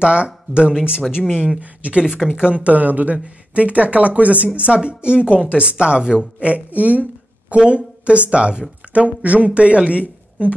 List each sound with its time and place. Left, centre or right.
0.0 s speech: right
2.0 s speech: centre
2.6 s speech: right
6.5 s speech: right